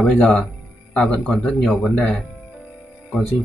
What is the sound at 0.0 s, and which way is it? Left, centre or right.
Speech, centre.